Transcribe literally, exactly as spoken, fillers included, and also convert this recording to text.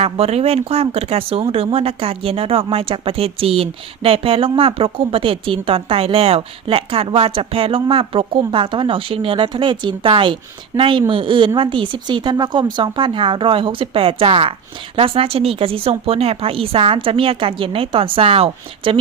บริเวณความกดอากาศสูงหรือมวลอากาศเย็นระลอกใหม่จากประเทศจีน ได้แผ่ลงมาปกคลุมประเทศจีนตอนใต้แล้ว และคาดว่าจะแผ่ลงมาปกคลุมภาคตะวันออกเฉียงเหนือและทะเลจีนใต้ ในมื้ออื่นวันที่ สิบสี่ ธันวาคม สองพันห้าร้อยหกสิบแปด จ้าลักษณะเช่นนี้ก็สิส่งผลให้ภาคอีสานจะมีอากาศเย็นในตอนเช้าจะมี